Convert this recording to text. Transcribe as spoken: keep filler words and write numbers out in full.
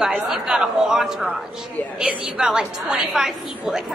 Guys, you've got a whole entourage. Yeah. It, you've got like twenty-five people that come.